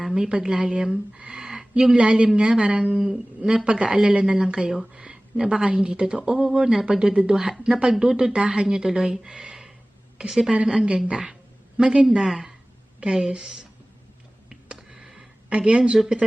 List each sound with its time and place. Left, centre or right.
0.1 s a woman's voice: right
10.6 s a woman's voice: right
14.5 s a sound: centre
15.4 s speech: right